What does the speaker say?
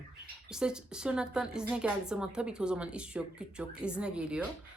İşte Şırnak'tan izne geldiği zaman tabii ki o zaman iş yok, güç yok, izne geliyor.